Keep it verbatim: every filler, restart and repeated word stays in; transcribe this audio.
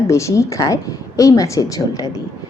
বেশিই খায় এই মাছের ঝোলটা দিয়ে।